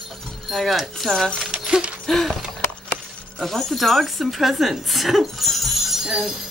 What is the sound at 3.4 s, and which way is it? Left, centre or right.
Speech, centre.